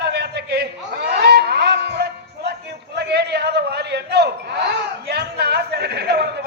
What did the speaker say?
ಯಾತಕ್ಕೆ? ಆ ಕುಲಗೇಡಿಯಾದ ವಾಲಿಯನ್ನು ಎನ್ನ ಸೆರೆಯಿಂದ.